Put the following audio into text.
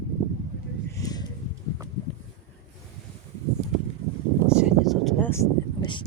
Сьогодні тут весняний.